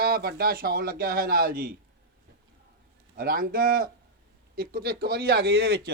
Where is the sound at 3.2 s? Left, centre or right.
Right.